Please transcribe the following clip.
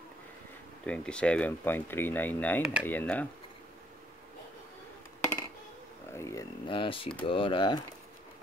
27.399. Ayan na. Ayan na si Dora.